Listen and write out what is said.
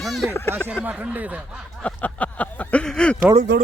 ઠંડી, કાશ્મીરમાં ઠંડી છે. થોડુંક થોડુંક.